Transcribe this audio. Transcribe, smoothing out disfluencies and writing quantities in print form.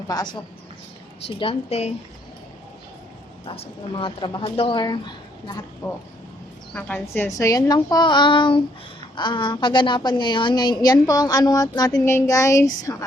Pasok estudyante, pasok ng mga trabahador, lahat po na-cancel. So, yan lang po ang kaganapan ngayon. Yan po ang ano natin ngayon, guys. Ang